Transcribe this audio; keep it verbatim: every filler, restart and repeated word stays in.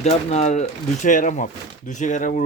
এটা আপনার দুশো গ্রাম হবে, দুশো গ্রাম।